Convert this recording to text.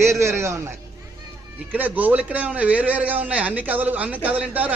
వేరువేరుగా ఉన్నాయి. ఇక్కడే గోవులు ఇక్కడే ఉన్నాయి, వేరువేరుగా ఉన్నాయి. అన్ని కథలు వింటారు.